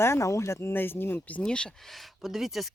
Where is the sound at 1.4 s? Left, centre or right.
Centre.